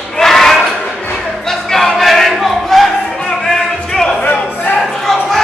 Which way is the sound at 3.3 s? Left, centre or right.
Centre.